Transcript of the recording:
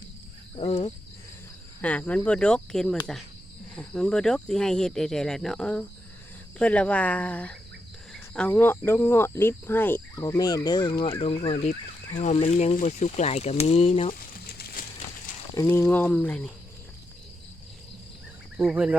เออ มันบ่ดกเห็นบ่จ้ะ มันบ่ดกสิให้เฮ็ดได้ล่ะเนาะเออ เพิ่นละว่า เอาเงาะดงเงาะดิบให้บ่แม่นเด้อเงาะดงเงาะดิบเพราะว่ามันยังบ่สุกหลายก็มีเนาะ อันนี้งอมแล้วนี่ ผู้เพิ่น